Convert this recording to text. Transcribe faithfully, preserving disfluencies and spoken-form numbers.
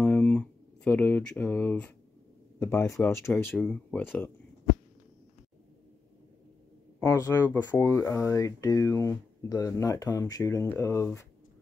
Footage of the Bifrost Tracer with it. Also, before I do the nighttime shooting of